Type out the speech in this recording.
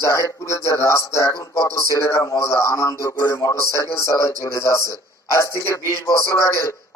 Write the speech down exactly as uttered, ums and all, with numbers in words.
জাহেদপুরের যে রাস্তা, এখন কত ছেলেরা মজা আনন্দ করে মোটরসাইকেল চালায় চলে যাচ্ছে। আজ থেকে বিশ বছর আগে।